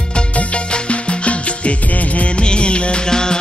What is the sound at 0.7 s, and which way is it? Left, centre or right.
Music, left.